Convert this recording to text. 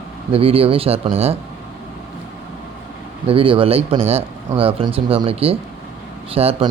இந்த வீடியோவையும் ஷேர் பண்ணுங்கள். இந்த வீடியோவை லைக் பண்ணுங்கள். உங்கள் ஃப்ரெண்ட்ஸ் அண்ட் ஃபேமிலிக்கு ஷேர் பண்ணி.